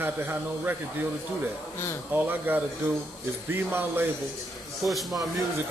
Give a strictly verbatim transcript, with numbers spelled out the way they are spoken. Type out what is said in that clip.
Have to have no record deal to do that. Mm. All I gotta do is be my label, push my music.